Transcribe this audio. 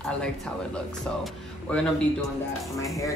I liked how it looks, so we're gonna be doing that for my hair.